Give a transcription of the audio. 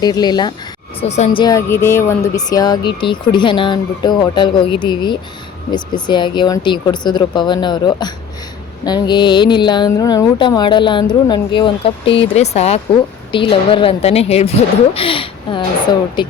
ಇರಲಿಲ್ಲ. ಸೊ ಸಂಜೆ ಆಗಿದೆ, ಒಂದು ಬಿಸಿಯಾಗಿ ಟೀ ಕುಡಿಯೋಣ ಅಂದ್ಬಿಟ್ಟು ಹೋಟೆಲ್ಗೆ ಹೋಗಿದ್ದೀವಿ. ಬಿಸಿ ಬಿಸಿಯಾಗಿ ಒಂದು ಟೀ ಕೊಡಿಸಿದ್ರು ಪವನ್ ಅವರು. ನನಗೆ ಏನಿಲ್ಲ ಅಂದರೂ, ನಾನು ಊಟ ಮಾಡಲ್ಲ ಅಂದರೂ ನನಗೆ ಒಂದು ಕಪ್ ಟೀ ಇದ್ದರೆ ಸಾಕು. ಟೀ ಲವರ್ ಅಂತಲೇ ಹೇಳ್ಬೋದು. So tea.